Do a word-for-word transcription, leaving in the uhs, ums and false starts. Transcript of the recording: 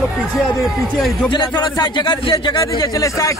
पीछे आ जाइए, पीछे आइए, जो चले थोड़ा सा जगह दीजिए, जगह दीजिए, चले साइड।